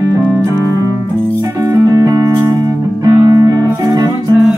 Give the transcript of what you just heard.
(no speech)